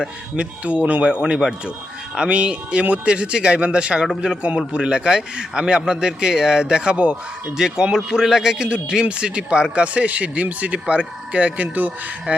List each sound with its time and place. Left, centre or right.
0.3 s a man's voice: right